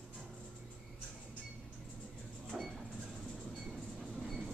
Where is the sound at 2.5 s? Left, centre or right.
Centre.